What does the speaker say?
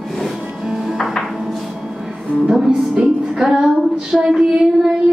Дом не спит, караул шаги.